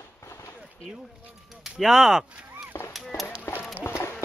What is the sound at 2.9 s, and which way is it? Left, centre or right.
Honk, centre.